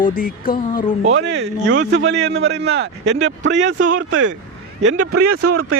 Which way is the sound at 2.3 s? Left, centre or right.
Centre.